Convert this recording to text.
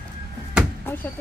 Oh, siya.